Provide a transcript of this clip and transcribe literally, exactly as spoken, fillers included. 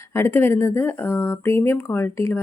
അടുത്ത് വരുന്നത് പ്രീമിയം ക്വാളിറ്റിയിൽ.